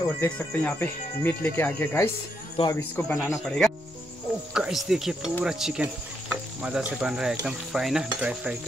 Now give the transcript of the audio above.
और देख सकते हैं यहाँ पे मीट लेके आ गया गाइस, तो अब इसको बनाना पड़ेगा। ओ गाइस देखिए पूरा चिकन मज़ा से बन रहा है, एकदम फ्राई ना, ड्राई फ्राई।